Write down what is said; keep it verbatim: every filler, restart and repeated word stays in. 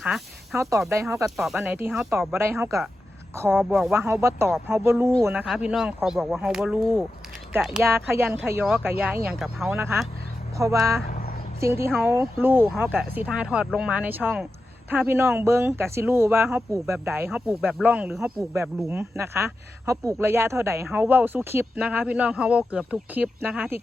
คะเฮาตอบได้เฮาก็ตอบอันไหนที่เฮาตอบบ่ได้เฮาก็ขอบอกว่าเฮาบ่ตอบเฮาบ่รู้นะคะ พี่น้องขอบอกว่าเฮาบ่รู้กะยาคะยั้นคะยอกะยาอีหยังกับเฮานะคะ เพราะว่า สิ่งที่เฮารู้เฮาก็สิถ่ายทอดลงมาในช่อง ถ้าพี่น้องเบิ่งก็สิรู้ว่าเฮาปลูกแบบใดเฮาปลูกแบบร่องหรือเฮาปลูกแบบหลุมนะคะเฮาปลูกระยะเท่าใดเฮาเว้าสู่คลิปนะคะ พี่น้องเฮาเว้าเกือบทุกคลิปนะคะที่